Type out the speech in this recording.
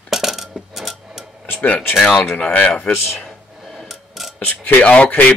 It's been a challenge and a half. It's all K.